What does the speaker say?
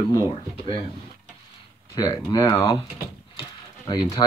More. Bam. Okay, now I can tie.